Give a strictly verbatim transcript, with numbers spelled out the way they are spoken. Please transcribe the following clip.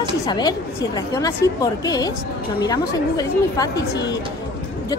Y saber si reacciona así, por qué es. Lo miramos en Google, es muy fácil. Si yo